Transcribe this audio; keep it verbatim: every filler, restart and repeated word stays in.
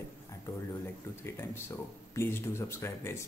I told you like two three times, so please do subscribe guys.